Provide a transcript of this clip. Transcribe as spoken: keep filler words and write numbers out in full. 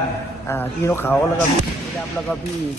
อ่าพี่นกเขาแล้วก็พี่ดับแล้วก็พี่